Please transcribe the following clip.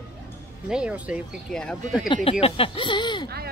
Nem eu sei o que que é. A Duda que pediu.